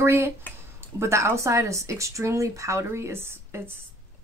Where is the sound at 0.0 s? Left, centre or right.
Right.